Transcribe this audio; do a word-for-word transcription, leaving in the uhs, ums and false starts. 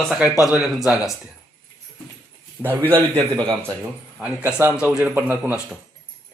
सकाळी पाच वाजेपासून जाग असते. दहावीचा विद्यार्थी बघा आमचा ह्यो, आणि कसा आमचा उजेड पडणार कोणास ठाऊक.